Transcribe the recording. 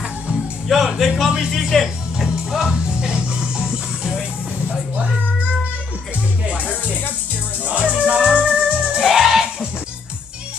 Yo, they call me DK. What? Okay, Donkey Kong.